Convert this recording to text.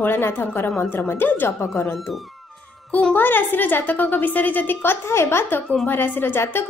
ଭୋଳାନାଥଙ୍କର ମନ୍ତ୍ର ମଧ୍ୟ ଜପ କରନ୍ତୁ। କୁମ୍ଭ ରାଶିର ଜାତକଙ୍କ ବିଷୟରେ ଯଦି କଥା ହେବା, ତ କୁମ୍ଭ ରାଶିର ଜାତକ।